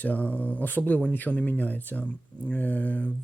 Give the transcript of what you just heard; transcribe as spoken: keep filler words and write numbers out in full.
Особливо нічого не міняється. Е,